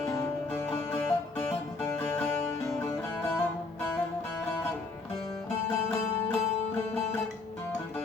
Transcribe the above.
(no speech)